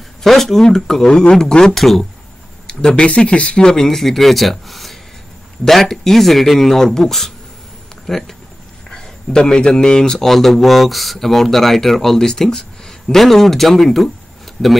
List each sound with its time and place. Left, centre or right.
0.2 s speech: centre
2.6 s speech: centre
3.8 s a man's voice: centre